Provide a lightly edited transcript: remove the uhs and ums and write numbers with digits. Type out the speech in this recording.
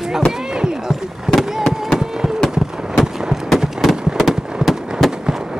Oh, here we go. Yay!